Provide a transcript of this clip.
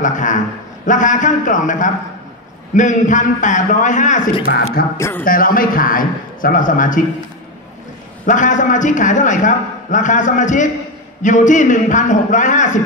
ราคาข้างกล่องนะครับ 1,850 บาทครับ แต่เราไม่ขายสำหรับสมาชิก ราคาสมาชิกขายเท่าไหร่ครับ ราคาสมาชิกอยู่ที่ 1,650